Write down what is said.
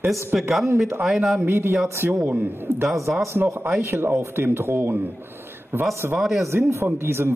Es begann mit einer Mediation, da saß noch Eichel auf dem Thron. Was war der Sinn von diesem